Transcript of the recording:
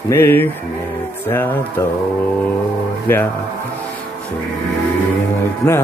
Сміхнеться доля.